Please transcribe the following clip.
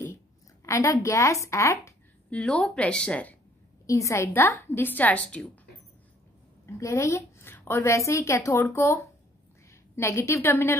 And a gas at low pressure inside the discharge tube. Clear है ये? और वैसे ही कैथोड को नेगेटिव टर्मिनल।